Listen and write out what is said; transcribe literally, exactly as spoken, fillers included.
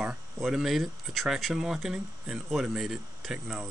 Automated attraction marketing and automated technology.